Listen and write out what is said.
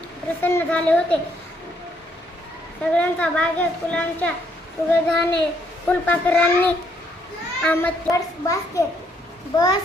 प्रसन्न झाले होते. सगळ्यांचा बागेत फुलांच्या सुगंधाने फुलपाखरांनी आमद. Birds basket. Bus.